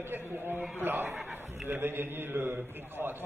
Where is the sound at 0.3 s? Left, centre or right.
Right.